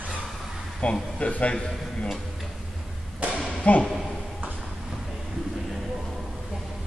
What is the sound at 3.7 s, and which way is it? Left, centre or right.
Speech, left.